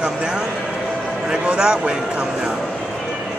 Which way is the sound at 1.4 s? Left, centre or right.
Centre.